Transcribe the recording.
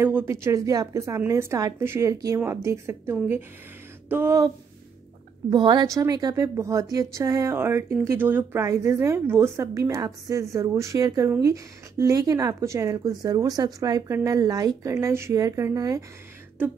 वो पिक्चर्स भी आपके सामने स्टार्ट में शेयर किए हैं, वो आप देख सकते होंगे। तो बहुत अच्छा मेकअप है, बहुत ही अच्छा है। और इनके जो जो प्राइजेज़ हैं वो सब भी मैं आपसे ज़रूर शेयर करूँगी, लेकिन आपको चैनल को ज़रूर सब्सक्राइब करना है, लाइक करना है, शेयर करना है। तो।